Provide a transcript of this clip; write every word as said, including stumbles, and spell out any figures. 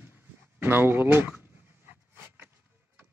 На уголок.